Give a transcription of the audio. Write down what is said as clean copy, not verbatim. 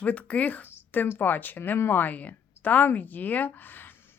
Швидких тим паче немає. Там є.